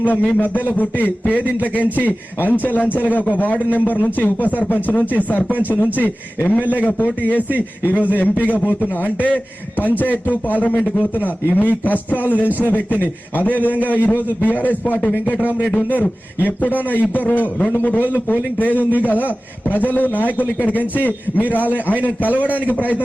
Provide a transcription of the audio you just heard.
మీ మధ్యలో పుట్టి పేదింట్లకెంచి అంచెలంచెలుగా ఒక వార్డు నెంబర్ నుంచి ఉప సర్పంచ్ నుంచి సర్పంచ్ నుంచి ఎమ్మెల్యేగా పోటీ చేసి ఈరోజు ఎంపీగా పోతున్నా. అంటే పంచాయత్ టు పార్లమెంట్ పోతున్నా. మీ కష్టాలు తెలిసిన వ్యక్తిని. అదే విధంగా ఈ రోజు బీఆర్ఎస్ పార్టీ వెంకటరామరెడ్డి ఉన్నారు. ఎప్పుడైనా ఇద్దరు 2-3 రోజులు పోలింగ్ ట్రేడ్ ఉంది కదా, ప్రజలు నాయకులు ఇక్కడికి మీరు ఆయన కలవడానికి ప్రయత్నం.